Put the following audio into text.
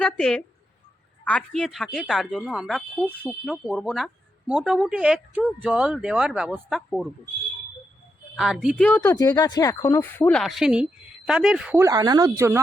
যাতে আটকিয়ে থাকে তার জন্য আমরা খুব শুকনো করব না, মোটামুটি একটু জল দেওয়ার ব্যবস্থা করব। আর দ্বিতীয়ত, যে গাছে এখনও ফুল আসেনি তাদের ফুল আনানোর জন্য।